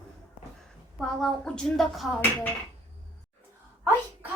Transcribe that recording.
Vallahi ucunda kaldı. Ay.